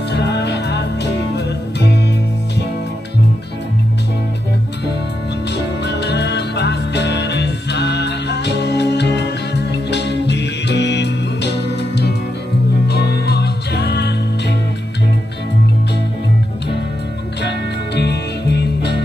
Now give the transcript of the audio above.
Hati berbisik untuk melepas keresahan dirimu. Oh cantik, bukan ku ingin.